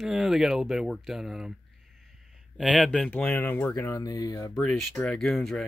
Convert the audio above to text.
They got a little bit of work done on them. I had been planning on working on the British Dragoons right.